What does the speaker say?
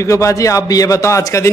पाजी, आप ये बताओ आज का दिन।